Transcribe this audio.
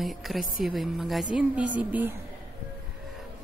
Красивый магазин Busy Bee.